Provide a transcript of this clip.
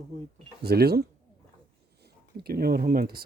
Залізом? Які в нього аргументи?